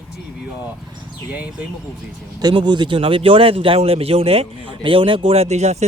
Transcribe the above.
ကြည့်ပြီးတော့အရင်သိမပူစေချင် တိတ်မပူစေချင်နောက်ပြီးပြောတဲ့သူတိုင်းကိုလည်းမယုံနဲ့မယုံနဲ့ကိုယ်တိုင်သေချာစဉ်း